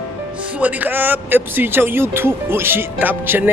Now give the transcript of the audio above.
สวัสดีครับ FC ช่อง YouTube อุชิตับ Channel.